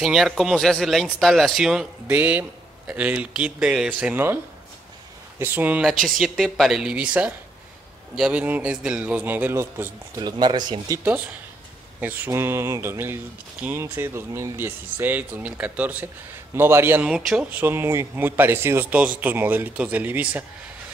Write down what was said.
Enseñar cómo se hace la instalación de el kit de Xenón. Es un H7 para el Ibiza. Ya ven, es de los modelos, pues, de los más recientitos. Es un 2015, 2016, 2014. No varían mucho, son muy, muy parecidos todos estos modelitos del Ibiza.